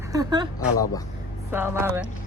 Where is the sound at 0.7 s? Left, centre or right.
Centre.